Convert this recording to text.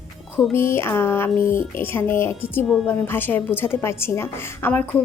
খুবই আমি এখানে কি কি বলবো আমি ভাষায় বোঝাতে পারছি না। আমার খুব।